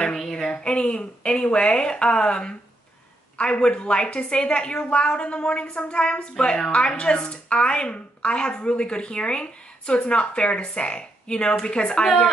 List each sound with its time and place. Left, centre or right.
0.3 s a woman's voice: centre